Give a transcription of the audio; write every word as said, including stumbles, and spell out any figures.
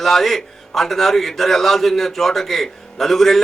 వెళ్ళాలి అంటున్నారు. ఇద్దరు వెళ్ళాల్సిన చోటకి నలుగురు.